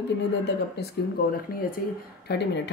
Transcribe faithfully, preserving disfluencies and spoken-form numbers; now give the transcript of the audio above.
कितनी देर तक अपनी स्क्रीन को ऑन रखनी है, जैसे कि थर्टी मिनट।